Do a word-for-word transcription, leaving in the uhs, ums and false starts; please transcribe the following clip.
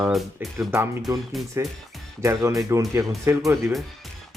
একটু দামি ড্রোন কিনছে, যার কারণে ড্রোনটি এখন সেল করে দিবে।